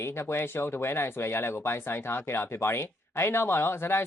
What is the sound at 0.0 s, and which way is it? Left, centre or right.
Speech, left.